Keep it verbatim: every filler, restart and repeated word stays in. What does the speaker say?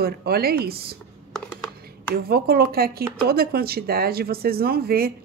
Olha isso. Eu vou colocar aqui toda a quantidade, vocês vão ver.